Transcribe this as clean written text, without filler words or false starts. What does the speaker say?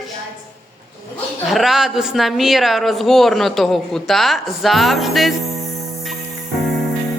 Градусна міра розгорнутого кута завжди.